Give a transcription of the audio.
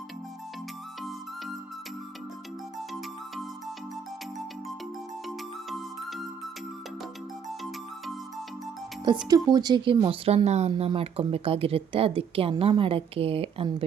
First ಪೂಜೆಗೆ ಮೊಸರನ್ನವನ್ನು ಮಾಡ್ಕೊಬೇಕಾಗಿರುತ್ತೆ. ಅದಕ್ಕೆ ಅನ್ನ ಮಾಡೋಕ್ಕೆ ಅಂದ್ಬಿಟ್ಟು.